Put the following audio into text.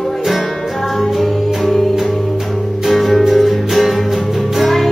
ว่าอย่างไร